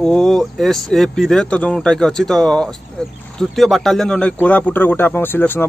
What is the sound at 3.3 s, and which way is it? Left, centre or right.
Speech, centre.